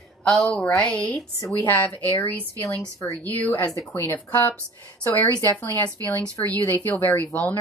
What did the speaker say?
All right, we have Aries feelings for you as the Queen of Cups. So Aries definitely has feelings for you. They feel very vulnerable.